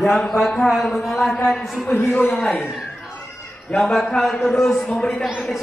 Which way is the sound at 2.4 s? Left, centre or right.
Left.